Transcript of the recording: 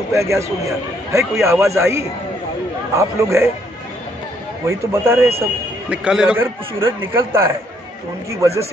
रुपया गैस हो गया है। कोई आवाज आई? आप लोग है, वही तो बता रहे हैं सब। नहीं, कल अगर सूरज निकलता है तो उनकी वजह से।